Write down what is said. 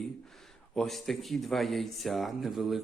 Ось такі два яйця невеликого.